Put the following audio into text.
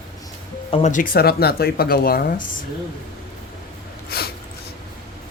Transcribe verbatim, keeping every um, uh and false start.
Ang magic sarap na to ipagawas.